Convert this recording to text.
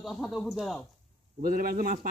তোর সাথে উপর দাঁড়াও। উপরে মাছ।